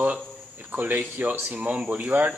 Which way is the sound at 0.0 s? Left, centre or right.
Right.